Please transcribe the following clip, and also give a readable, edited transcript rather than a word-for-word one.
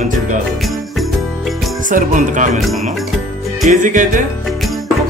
మంచిది కాదు. సరిపోనంత కారం వేసుకుందాం. కేజీకి అయితే.